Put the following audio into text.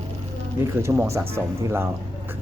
นี่คือชั่วโมงสะสมที่เรา